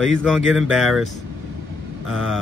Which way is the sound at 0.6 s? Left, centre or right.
Centre.